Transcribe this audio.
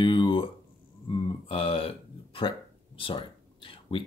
We